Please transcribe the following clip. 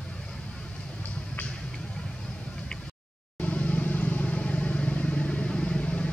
(no speech)